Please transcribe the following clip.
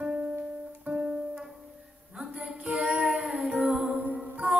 No te quiero.